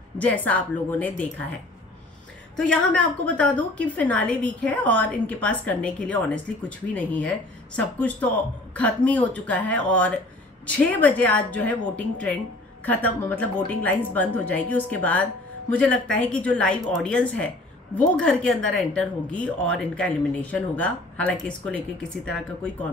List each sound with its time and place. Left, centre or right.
0.2 s speech: centre
2.5 s a woman's voice: centre